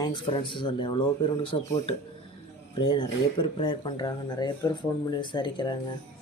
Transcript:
Thanks friends சொல்ல எவ்வளோ பேர் உனக்கு சப்போர்ட்டு. நிறைய பேர் ப்ரேயர் பண்ணுறாங்க, நிறைய பேர் ஃபோன் பண்ணி விசாரிக்கிறாங்க.